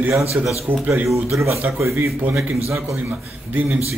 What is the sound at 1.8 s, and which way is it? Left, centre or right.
Speech, right.